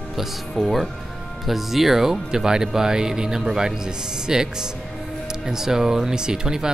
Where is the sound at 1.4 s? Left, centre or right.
Centre.